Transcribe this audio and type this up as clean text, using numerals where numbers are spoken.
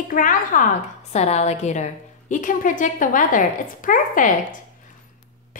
Groundhog, said Alligator. You can predict the weather. It's perfect.